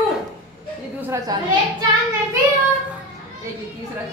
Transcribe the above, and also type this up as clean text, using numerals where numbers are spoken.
ये दूसरा चांद। एक चांद मैं भी हूँ। एक ये तीसरा।